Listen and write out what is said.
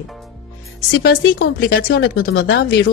Sipas tij, komplikacionet më të mëdha.